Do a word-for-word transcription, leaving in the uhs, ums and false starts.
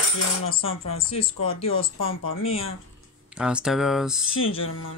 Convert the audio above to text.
Una San Francisco, adios Pampa mia. Hasta luego. Și în germană.